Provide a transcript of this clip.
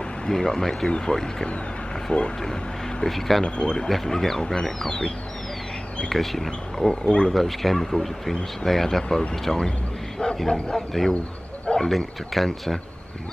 You got to make do with what you can afford, you know. But if you can afford it, definitely get organic coffee, because, you know, all of those chemicals and things, they add up over time. You know, they all are linked to cancer. And